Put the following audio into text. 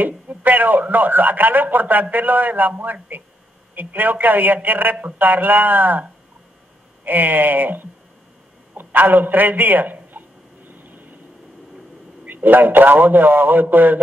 Pero no, acá lo importante es lo de la muerte. Y creo que había que reportarla a los 3 días. La entramos debajo del cuerno.